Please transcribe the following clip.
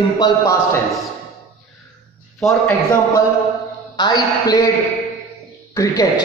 Simple past tense. For example, I played cricket.